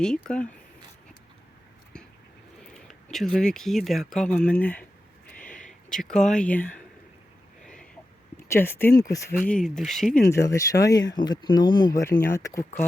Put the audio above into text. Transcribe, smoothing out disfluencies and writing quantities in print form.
Віка. Чоловік їде, а кава мене чекає. Частинку своєї душі він залишає в одному горнятку кави.